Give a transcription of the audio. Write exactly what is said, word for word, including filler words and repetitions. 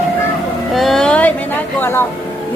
เอ้ย ไม่น่ากลัวหรอก